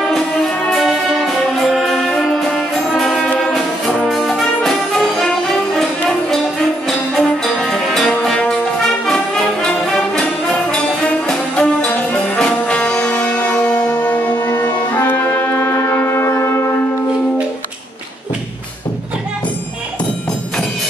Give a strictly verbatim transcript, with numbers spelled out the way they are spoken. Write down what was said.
(no speech)